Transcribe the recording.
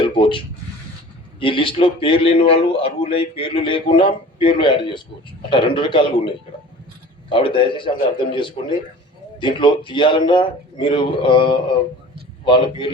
వెళ్ళిపోవచ్చు. ఈ లిస్టులో పేరు లేని వాళ్ళు అర్హులై పేర్లు లేకుండా పేర్లు యాడ్ చేసుకోవచ్చు. అట్లా రెండు రకాలుగా ఉన్నాయి ఇక్కడ. కాబట్టి దయచేసి అందరూ అర్థం చేసుకోండి. దీంట్లో తీయాలన్నా మీరు వాళ్ళ పేర్లు.